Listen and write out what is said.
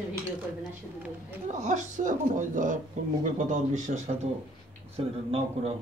Video করবে না, শুধু বলবে। আসছে এখন ওই যা মুখের কথা ওর বিশ্বাস হয়তো ছেলেটা নাও করে।